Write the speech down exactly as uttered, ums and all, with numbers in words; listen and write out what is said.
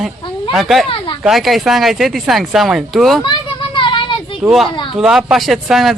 हा, काय काय काय सांगायचंय ती सांग सामान तू. माझ्या मनावर आणायचंय तू की मला. तुला पाचशेत सांगणार.